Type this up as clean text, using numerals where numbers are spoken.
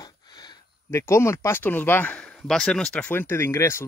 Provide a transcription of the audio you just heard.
De cómo el pasto nos va a ser nuestra fuente de ingresos.